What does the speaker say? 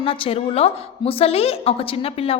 చెరువులో ముసలి ఒక చిన్న పిల్ల.